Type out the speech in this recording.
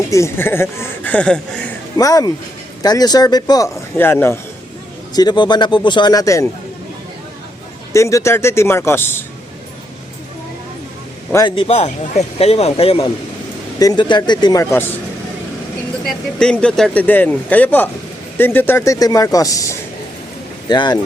Ma'am, kalye survey po. Yan, no. Sino po ba napupusuan natin? Team Duterte, Team Marcos? Well, hindi pa. Okay. Kayo, ma'am, kayo, ma'am. Team Duterte, Team Marcos. Team Duterte. Team Duterte din. Kayo po. Team Duterte, Team Marcos. Yan.